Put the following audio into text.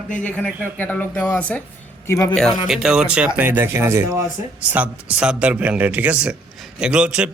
আপনি যেখানে একটা ক্যাটালগ দেওয়া আছে কিভাবে বানাবেন, এটা হচ্ছে আপনি দেখেন যে দেওয়া আছে সাদ্দার ব্র্যান্ডের, ঠিক আছে? এগুলো হচ্ছে।